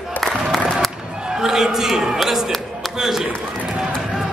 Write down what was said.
Number 18, Oreste Operge.